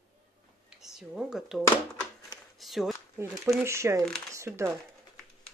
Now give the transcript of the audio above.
Все, готово. Все. Или помещаем сюда.